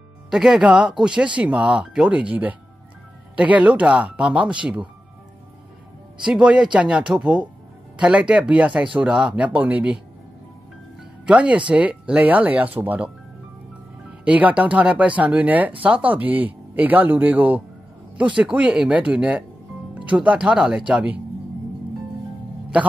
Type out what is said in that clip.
တကယ်ကကိုရှဲစီမှာပြောတယ်ကြီးပဲတကယ်လို့တာဘာမှမရှိဘူး။စီပေါ်ရဲ့ကြာညာထုတ်ဖို့ထိုင်လိုက်တဲ့ဘီယာဆိုင်ဆိုတာမြတ်ပုံနေပြီ။ကျွမ်းကျင်စေလေရလေရဆိုပါတော့အေကတောင်းထားတဲ့ပိုက်ဆံတွေနဲ့စားတော့ပြီးအေကလူတွေကိုသူ့စကူရဲ့အိမ်မက်တွေနဲ့ချိုတထားတာလဲကြာပြီ။